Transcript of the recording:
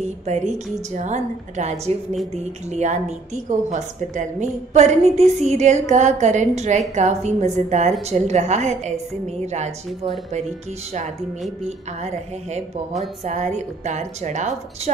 परी की जान, राजीव ने देख लिया नीति को हॉस्पिटल में। परिणीति सीरियल का करंट ट्रैक काफी मजेदार चल रहा है। ऐसे में राजीव और परी की शादी में भी आ रहे हैं बहुत सारे उतार चढ़ाव।